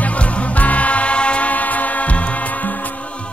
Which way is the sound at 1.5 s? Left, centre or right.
Left.